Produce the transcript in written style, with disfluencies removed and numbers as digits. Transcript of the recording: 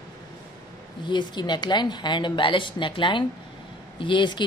ये इसकी neckline, hand embellished neckline, ये इसकी।